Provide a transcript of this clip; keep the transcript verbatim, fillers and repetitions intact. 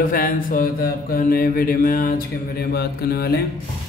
Hello friends, स्वागत है आपका नए वीडियो में। आज के वीडियो में बात करने वाले हैं।